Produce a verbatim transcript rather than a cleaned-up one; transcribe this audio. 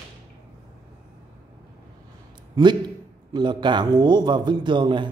Nick là cả Ngố và Vĩnh Tường này.